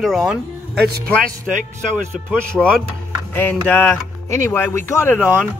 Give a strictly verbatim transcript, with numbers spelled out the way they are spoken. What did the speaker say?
On. It's plastic, so is the push rod. And uh, anyway, we got it on.